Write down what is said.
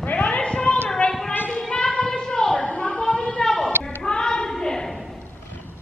Right on his shoulder, right when I can tap on his shoulder. Come up over the double. You're positive.